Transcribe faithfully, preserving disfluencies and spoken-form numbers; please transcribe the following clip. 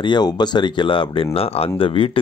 சரியாக உபசரிக்கலை அப்படின்னா அந்த வீட்டு.